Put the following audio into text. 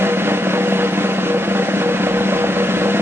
(no speech)